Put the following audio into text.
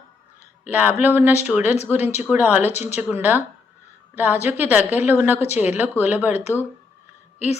ల్యాబ్లో ఉన్న స్టూడెంట్స్ గురించి కూడా ఆలోచించకుండా రాజుకి దగ్గరలో ఉన్న ఒక చైర్లో కూలబడుతూ, ఈ